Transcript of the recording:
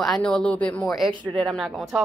I know a little bit more extra that I'm not going to talk